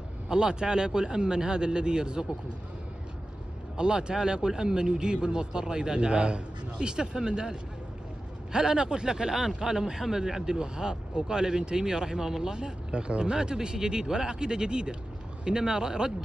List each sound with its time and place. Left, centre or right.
0.3 s a man's voice: right
3.7 s a man's voice: right
12.5 s a man's voice: right